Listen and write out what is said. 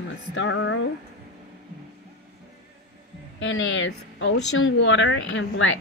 Mustaro. And it's ocean water and black